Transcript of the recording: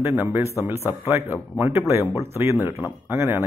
Numbers തമ്മിൽ multiply ചെയ്യുമ്പോൾ 3 എന്ന് കിട്ടണം. അങ്ങനെയാണ്.